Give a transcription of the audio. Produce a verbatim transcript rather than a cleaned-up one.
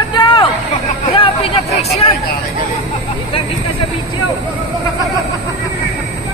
Daw! Grabe na tricks yan! Kita-kita sa video.